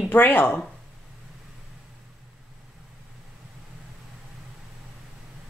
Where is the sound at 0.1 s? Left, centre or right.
Left.